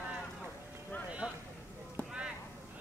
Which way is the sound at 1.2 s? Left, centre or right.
Left.